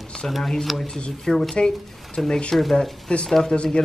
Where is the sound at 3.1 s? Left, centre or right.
Left.